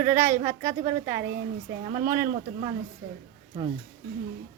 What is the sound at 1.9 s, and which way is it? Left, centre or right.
Speech, right.